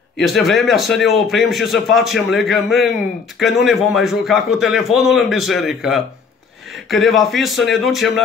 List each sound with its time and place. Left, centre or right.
0.2 s a man's voice: centre